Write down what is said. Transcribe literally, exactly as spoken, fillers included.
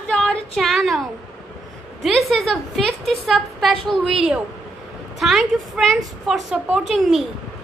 To our channel. This is a fifty sub special video. Thank you friends for supporting me.